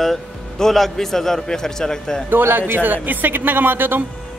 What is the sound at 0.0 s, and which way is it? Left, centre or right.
A man's voice, centre.